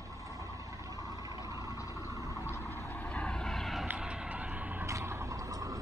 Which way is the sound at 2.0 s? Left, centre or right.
Right.